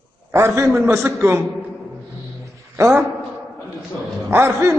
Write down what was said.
عارفين من ماسككم؟ أه؟ عارفين.